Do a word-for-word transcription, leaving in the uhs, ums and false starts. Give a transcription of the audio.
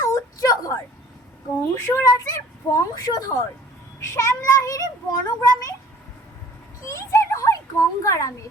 উচ্চ ঘর, কংসরাজের বংশধর, শ্যামলাহিড়ী বনগ্রামে কি যেন হয় গঙ্গারামের।